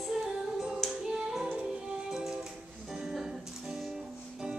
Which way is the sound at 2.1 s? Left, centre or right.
Centre.